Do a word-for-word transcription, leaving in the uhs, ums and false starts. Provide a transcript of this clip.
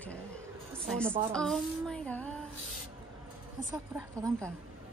Okay. That's Oh, on the nice. Bottom. Oh my gosh. That's so qurux badan ba.